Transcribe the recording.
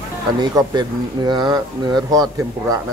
อันนี้ก็เป็นเนื้อทอดเทมปุระนะ